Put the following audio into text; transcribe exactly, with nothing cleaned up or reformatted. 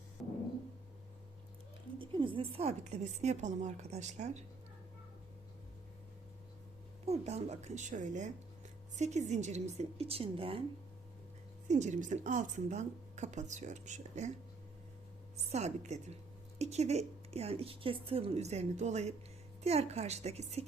İpimizin sabitlemesini yapalım arkadaşlar. Buradan bakın şöyle sekiz zincirimizin içinden zincirimizin altından kapatıyorum şöyle. Sabitledim. iki ve yani iki kez tığımın üzerine dolayıp diğer karşıdaki sekiz.